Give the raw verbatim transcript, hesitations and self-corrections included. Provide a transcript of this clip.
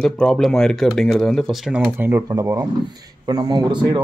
Problem ஆயிருக்கு அப்படிங்கிறத வந்து ஃபஸ்ட்டு நம்ம ஃபைண்ட் அவுட் பண்ண போகிறோம். இப்போ நம்ம ஒரு சைடு.